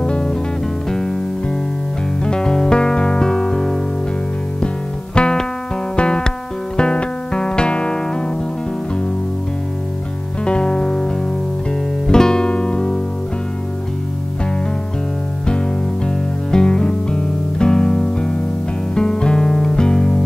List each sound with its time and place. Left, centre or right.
0.0 s music: centre
2.2 s music: centre
5.1 s music: centre
10.4 s music: centre
12.1 s music: centre
16.5 s music: centre